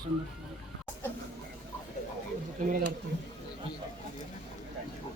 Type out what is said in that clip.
Camera.